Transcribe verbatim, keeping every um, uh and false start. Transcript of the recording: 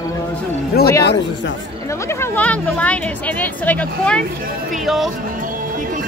And all the bottles and stuff. And then look at how long the line is, and it's like a cornfield. You can